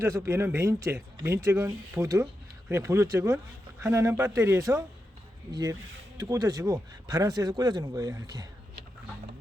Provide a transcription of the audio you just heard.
그래서 얘는 main jack, main jack은 보드, 그다음에 보조 잭은 하나는 배터리에서 이게 꽂아주고 밸런스에서 꽂아주는 거예요. 이렇게.